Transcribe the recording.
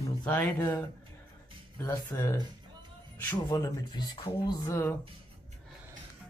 Seide, blasse Schurwolle mit Viskose.